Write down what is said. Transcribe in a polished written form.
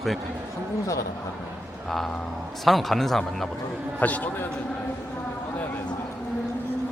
그러니까요. 항공사가 다 다르네. 아, 사람 가는 사람 맞나 보다. 다시. 꺼내야 되는데. 꺼내야 되는데.